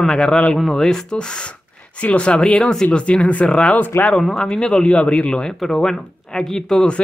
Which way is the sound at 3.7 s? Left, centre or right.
Left.